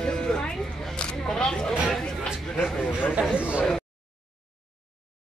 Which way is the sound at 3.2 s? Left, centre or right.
Right.